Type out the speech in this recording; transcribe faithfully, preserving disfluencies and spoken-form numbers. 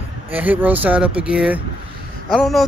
And hit roadside up again. I don't know.